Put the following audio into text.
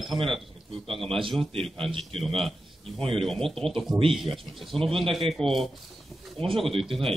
カメラとその空間が交わっている感じっていうのが、日本よりももっともっと濃い気がしました。その分だけこう面白いこと言ってない。